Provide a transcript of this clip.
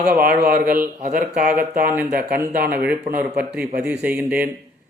வாழ்வார்கள். அதற்காகத்தான் இந்த கண்தான விழிப்புணர்வு பற்றி பதிவு செய்கின்றேன்.